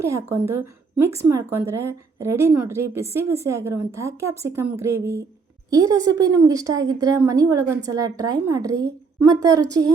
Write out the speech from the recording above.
ಹಾಕೊಂಡು ಮಿಕ್ಸ್ ಮಾಡ್ಕೊಂಡ್ರೆ ರೆಡಿ ನೋಡ್ರಿ ಬಿಸಿ ಬಿಸಿ ಆಗಿರುವಂತಹ ಕ್ಯಾಪ್ಸಿಕಮ್ ಗ್ರೇವಿ. ಈ ರೆಸಿಪಿ ನಿಮ್ಗೆ ಇಷ್ಟ ಆಗಿದ್ರೆ ಮನೆ ಒಳಗೊಂದ್ಸಲ ಟ್ರೈ ಮಾಡಿರಿ ಮತ್ತು ರುಚಿ.